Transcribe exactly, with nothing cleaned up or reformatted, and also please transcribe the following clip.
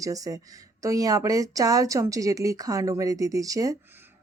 જશે. તો અહીંયા આપણે ચાર ચમચી જેટલી ખાંડ ઉમેરી દીધી છે.